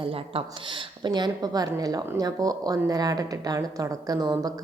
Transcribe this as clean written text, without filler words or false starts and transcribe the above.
അല്ല കേട്ടോ. അപ്പോൾ ഞാനിപ്പോൾ പറഞ്ഞല്ലോ, ഞാനിപ്പോൾ ഒന്നരാടിട്ടിട്ടാണ് തുടക്കം നോമ്പൊക്കെ.